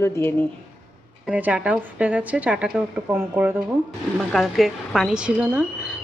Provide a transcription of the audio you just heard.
দিয়ে নিই। এখানে চাটাও ফুটে গেছে, চাটাকেও একটু কম করে দেবো। কালকে পানি ছিল না।